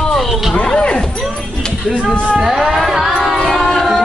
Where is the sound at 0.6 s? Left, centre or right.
Left.